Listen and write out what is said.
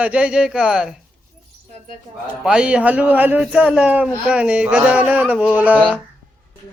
जय जयकार. पायी हलू हलू चाला, मुखाने गजानन बोला.